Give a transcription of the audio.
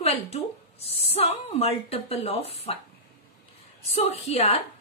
To some multiple of 5. So here